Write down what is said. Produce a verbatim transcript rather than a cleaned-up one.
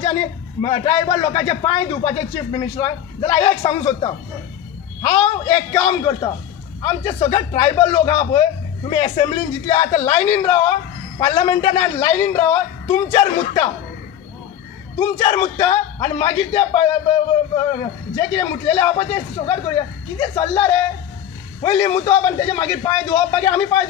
आनी ट्रायबल लोकांचे पांय धुवपाचे चीफ मिनिस्टराक जाल्यार एक सांगूंक सोदता, हांव एक काम करता, आमचे सगळे ट्रायबल लोक आहा पळय, तुमी एसेंब्लीन जितले आहा ते लायनीन रावा, पार्लमेंटान लायनीन रावा, तुमचेर मुत्ता तुमचेर मुत्ता आनी मागीर ते जे कितें मुतलेले आहा पळय ते सगळें करुया. कितें चल्लां रे? पयलीं मुतप आनी तेजे मागीर पांय धुवप, मागीर आमी पांय.